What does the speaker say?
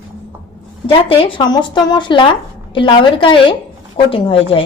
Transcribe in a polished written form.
যাতে সমস্ত মশলা লাউয়ের গায়ে কোটিং হয়ে যায়।